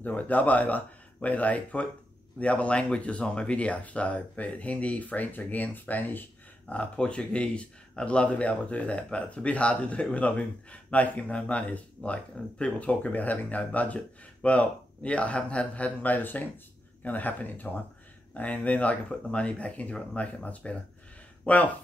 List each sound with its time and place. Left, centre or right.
0.0 s speech: left
6.7 s speech: left